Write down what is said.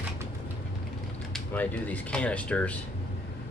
When I do these canisters,